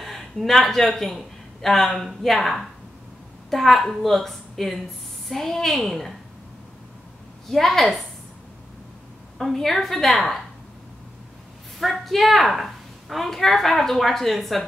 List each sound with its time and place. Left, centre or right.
0.0 s a man's voice: centre
7.4 s a woman's voice: centre
9.4 s a woman's voice: centre
11.8 s a woman's voice: centre